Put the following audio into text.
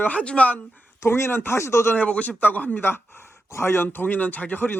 하지만 동이는 다시 도전해보고 싶다고 합니다. 과연 동이는 자기 허리